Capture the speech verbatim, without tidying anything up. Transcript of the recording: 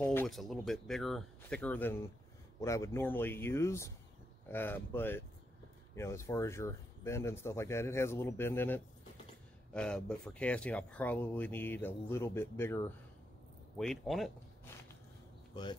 Pole, it's a little bit bigger, thicker than what I would normally use. Uh, but, you know, as far as your bend and stuff like that, it has a little bend in it. Uh, but for casting, I'll probably need a little bit bigger weight on it. But